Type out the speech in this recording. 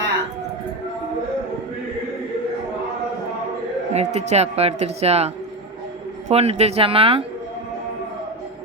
எடுத்துச்சா அப்பா? எடுத்துடுச்சா? ஃபோன் எடுத்துடுச்சாம்மா?